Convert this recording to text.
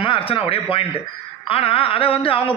அர்ச்சனாவுடைய point. ஆனால் அதை வந்து அவங்க